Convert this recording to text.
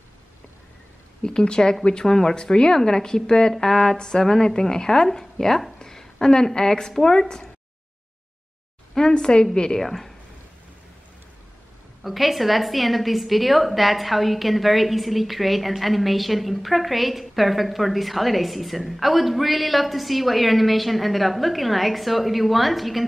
You can check which one works for you. I'm gonna keep it at 7, I think I had, yeah. And then export and save video. Okay, so that's the end of this video. That's how you can very easily create an animation in Procreate, perfect for this holiday season. I would really love to see what your animation ended up looking like, so if you want, you can